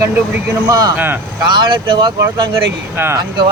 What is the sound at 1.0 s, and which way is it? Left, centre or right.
Speech, right.